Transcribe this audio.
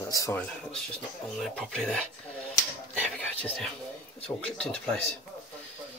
That's fine, that's just not on there properly there. There we go, it is now. It's all clipped into place.